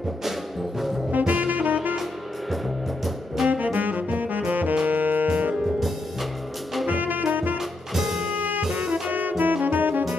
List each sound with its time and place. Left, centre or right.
1.1 s music: right
3.4 s saxophone: right
4.8 s music: right
6.9 s music: right
7.5 s music: centre
8.4 s music: right